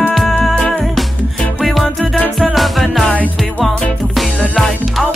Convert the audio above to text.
We want to dance all of the night. We want to feel alive.